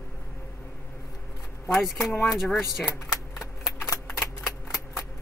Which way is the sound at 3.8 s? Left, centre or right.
Left.